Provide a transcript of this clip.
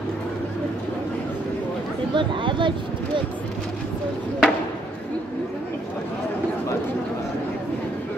Wenn man einmal stürzt.